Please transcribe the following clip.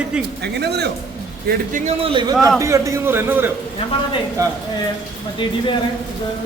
എങ്ങനെയാണെന്നറിയോ? Editing ഒന്നുമില്ല, ഇവൻ cutting cutting എന്ന് പറയും. എന്നറിയോ? ഞാൻ പറഞ്ഞേ, മറ്റേ ഇടി വേറെ. ഇത്.